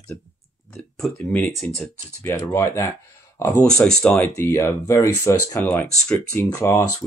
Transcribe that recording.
Put the minutes into to be able to write that. I've also started the very first kind of like scripting class.